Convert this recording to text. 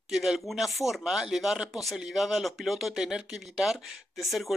Que de alguna forma le da responsabilidad a los pilotos de tener que evitar de ser